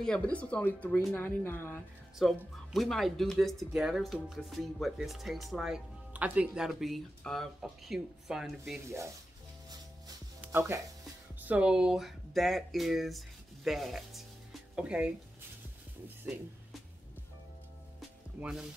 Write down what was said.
Yeah, but this was only $3.99. So we might do this together so we can see what this tastes like. I think that'll be a cute, fun video. Okay, so that is that. Okay, let me see. I want to